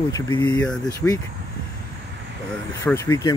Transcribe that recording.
Which will be this week. The first weekend.